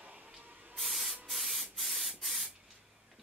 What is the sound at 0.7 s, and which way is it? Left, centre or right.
Spray, centre.